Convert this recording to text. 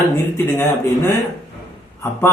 நிறுத்திடுங்க அப்படின்னு அப்பா.